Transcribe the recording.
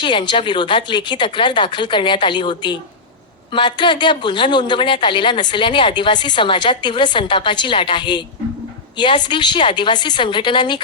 यांच्या विरोधात लेखी तक्रार दाखल करण्यात आली होती. मात्र अद्याप गुन्हा नोंदवण्यात आलेला नसल्याने आदिवासी समाजात तीव्र संतापाची लाट आहे. याच दिवशी आदिवासी संघटनांनी.